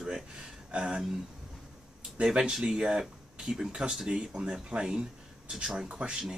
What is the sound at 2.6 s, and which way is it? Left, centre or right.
Speech, centre.